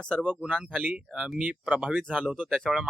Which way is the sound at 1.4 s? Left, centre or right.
Right.